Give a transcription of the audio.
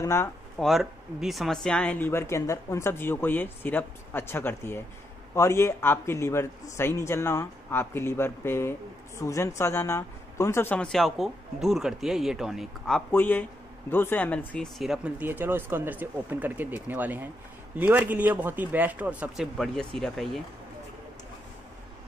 लगना और भी समस्याएं हैं लीवर के अंदर, उन सब चीज़ों को ये सिरप अच्छा करती है। और ये आपके लीवर सही नहीं चलना, आपके लीवर पे सूजन सा जाना, तो उन सब समस्याओं को दूर करती है ये टॉनिक। आपको ये 200 ml की सिरप मिलती है। चलो इसको अंदर से ओपन करके देखने वाले हैं। लीवर के लिए बहुत ही बेस्ट और सबसे बढ़िया सिरप है ये।